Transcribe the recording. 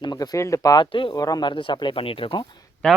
நமக்கு ஃபீல்டு பார்த்து உரம் மருந்து சப்ளை பண்ணிகிட்ருக்கோம்.